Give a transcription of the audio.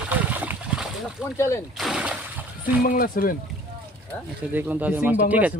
কোন channel? Fishing Bangla 7। আচ্ছা, দেখলাম তাদের মাছটা। ঠিক আছে।